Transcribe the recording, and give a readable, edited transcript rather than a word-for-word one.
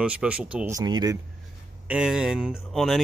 No special tools needed. And on any